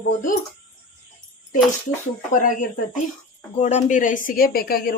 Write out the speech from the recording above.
Taste ಸೂಪರಾಗಿರ್ತೈತಿ. ಗೋಡಂಬಿ ರೈಸಿಗೆ ಬೇಕಾಗಿರೋ.